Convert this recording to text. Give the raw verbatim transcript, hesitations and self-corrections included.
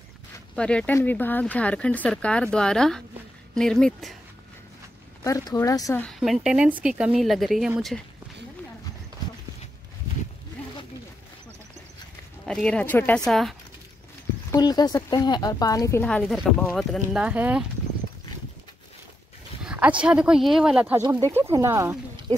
पर्यटन विभाग झारखंड सरकार द्वारा निर्मित, पर थोड़ा सा मेंटेनेंस की कमी लग रही है मुझे। और ये रहा छोटा सा पुल कह सकते हैं, और पानी फिलहाल इधर का बहुत गंदा है। अच्छा देखो ये वाला था जो हम देखे थे ना।